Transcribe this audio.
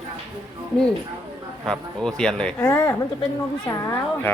นี่ ครับโอ้เซียนเลย เออ มันจะเป็นนมสาว ครับ